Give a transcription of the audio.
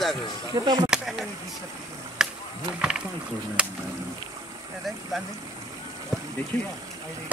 देखियो।